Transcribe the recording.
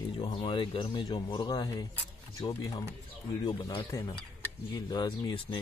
ये जो हमारे घर में जो मुर्गा है, जो भी हम वीडियो बनाते हैं ना, ये लाजमी इसने।